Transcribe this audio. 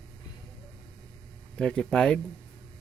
35.